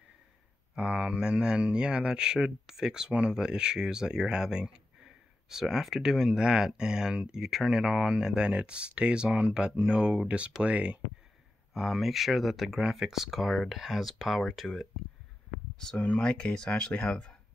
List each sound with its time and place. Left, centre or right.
0.7 s speech: centre
11.7 s speech: centre
15.7 s speech: centre